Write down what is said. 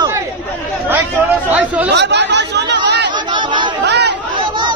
भाई solo, भाई solo, भाई solo, भाई।